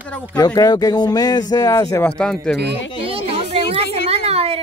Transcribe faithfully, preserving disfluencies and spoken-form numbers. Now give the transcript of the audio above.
Yo creo que en un mes se hace bastante. Sí, no, hombre, una semana va a haber.